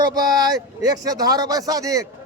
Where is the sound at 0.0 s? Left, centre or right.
Centre.